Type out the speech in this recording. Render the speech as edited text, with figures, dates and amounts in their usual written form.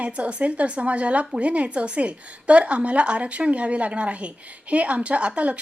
न्यायचं असेल तर, समाजाला पुढे न्यायचं असेल तर आम्हाला आरक्षण घ्यावे लागणार आहे, हे आमच्या आता लक्षात.